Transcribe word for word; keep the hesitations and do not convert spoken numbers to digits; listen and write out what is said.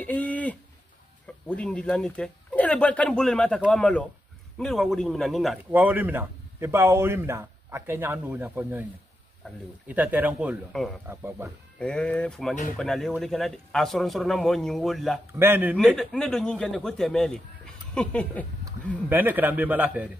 Ee, o di di la ne tɛ. Ne yɛrɛ ba kan bolo ma ta ka wa malo. Ne wa wodi mina ne nari. Wa wori mina. I ba wori mina a kɛ ɲa n'o ɲɛfɔ ɲɔgɔn ye. Ale. I tɛ terrain ko lɔ. A gbagba. Eh, fumani ni kɔni ale wele kɛla de. A sɔrɔ sɔrɔ na mɔ ɲin wo la. Mɛ ni ne ne do ɲin kɛ ne ko tɛmɛ le. Bɛn ne kɛra n bɛnba la fɛ de.